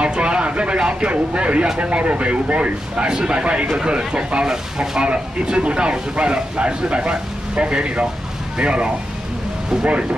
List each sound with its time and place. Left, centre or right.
0.0 s speech: right
4.5 s speech: centre
5.0 s speech: right